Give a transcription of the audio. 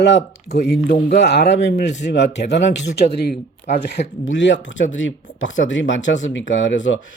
그 인도인가 아랍에미리트가 대단한 기술자들이 아주 핵 물리학 박사들이 많지 않습니까? 그래서.